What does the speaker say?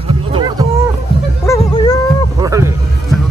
Órale.